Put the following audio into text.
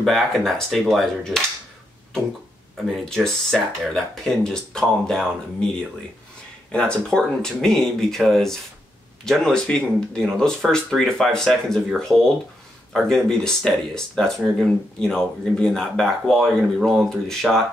Back and that stabilizer just, thunk, I mean, it just sat there. That pin just calmed down immediately. And that's important to me because generally speaking, you know, those first 3 to 5 seconds of your hold are going to be the steadiest. That's when you're going to be in that back wall, you're going to be rolling through the shot.